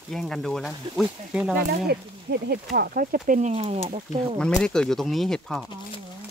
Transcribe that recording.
แย่งกันดูแล้วอุ้ยเจ๊ระวัง แล้ว เนี่ย เห็ดเผาะเขาจะเป็นยังไงอะด็อกเตอร์ มันไม่ได้เกิดอยู่ตรงนี้เห็ดเผาะ อ๋อเหรอ